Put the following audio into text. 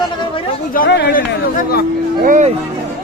এই।